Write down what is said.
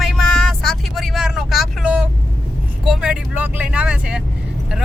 સમયમાં સાથી પરિવારનો કાફલો કોમેડી બ્લોગ લઈને આવે છે.